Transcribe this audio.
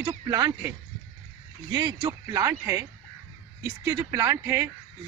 जो प्लांट है, ये जो प्लांट है, इसके जो प्लांट है।